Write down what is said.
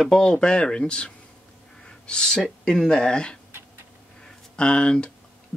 The ball bearings sit in there, and